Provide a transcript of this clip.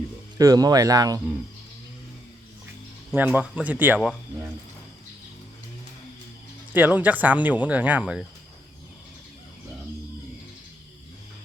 เออมาไว้ล่าง อืม แม่นบ่มันสิเตี้ยบ่ แม่น เตี้ยลงจัก3นิ้วมันก็งามเลย 3